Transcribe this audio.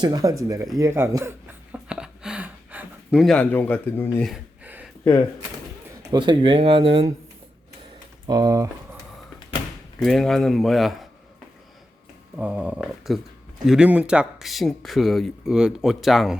나은지 내가 이해가 안 가. 눈이 안 좋은 것 같아, 눈이. 요새 유행하는 뭐야, 그 유리문짝 싱크 옷장.